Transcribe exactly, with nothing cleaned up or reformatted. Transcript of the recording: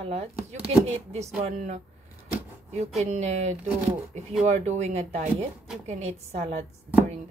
Salad. You can eat this one. You can uh, do, if you are doing a diet, you can eat salads during.